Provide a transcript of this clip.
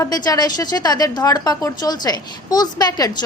যারা এসেছে তাদের ধরপাকড় চলছে পুশব্যাকের জন্য।